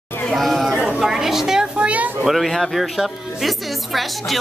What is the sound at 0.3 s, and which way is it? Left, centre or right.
Chatter, centre.